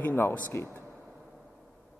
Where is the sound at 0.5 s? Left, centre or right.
Left.